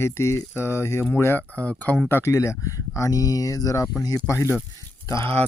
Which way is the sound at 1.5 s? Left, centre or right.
Left.